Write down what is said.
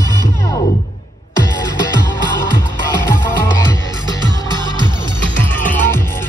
(no speech)